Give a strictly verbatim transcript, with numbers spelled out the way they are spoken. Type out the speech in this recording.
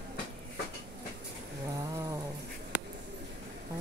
Wow.